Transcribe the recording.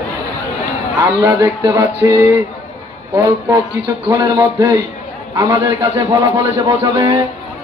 আমরা দেখতে পাচ্ছি অল্প কিছুক্ষণের মধ্যেই আমাদের কাছে ফলাফল এসে পৌঁছাবে।